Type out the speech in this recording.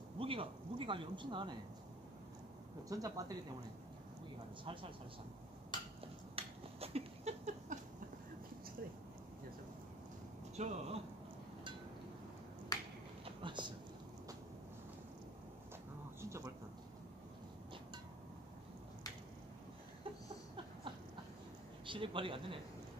무게감이 엄청나네. 그 전자 배터리 때문에 무게감이 살살 살살. 저 알았어. 아, 진짜 밝다. 실력 발휘가 안 되네.